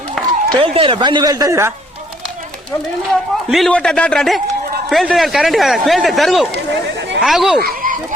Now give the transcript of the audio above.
పేలుతాయిరా బండి పేలుతుందిరా. నీళ్ళు కొట్టద్దాట్రా అంటే పేలుతుంది, కరెంట్ కదా, పేలుతుంది. జరుగు, ఆగు.